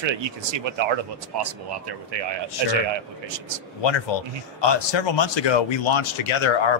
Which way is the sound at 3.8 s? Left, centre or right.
Left.